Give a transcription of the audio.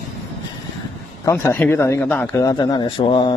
刚才遇到一个大哥在那里说。